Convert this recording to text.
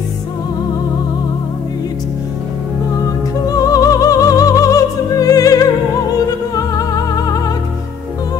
Sight. The clouds they rolled back.